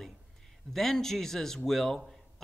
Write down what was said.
Then Jesus will